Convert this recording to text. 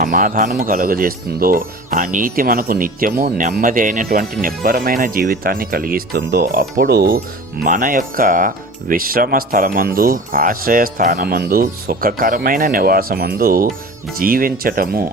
సమాధానము కలుగజేస్తుందో, ఆ నీతి మనకు నిత్యము నెమ్మది అయినటువంటి నిబ్బరమైన జీవితాన్ని కలిగిస్తుందో, అప్పుడు మన యొక్క విశ్రమ స్థలమందు, ఆశ్రయ స్థానమందు, సుఖకరమైన నివాసమందు జీవించటము.